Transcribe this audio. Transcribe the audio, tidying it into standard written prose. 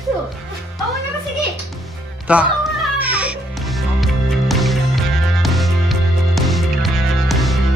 Vamos conseguir. Tá.